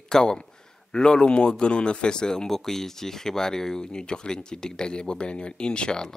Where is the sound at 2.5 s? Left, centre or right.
Centre; by 6.0 s left.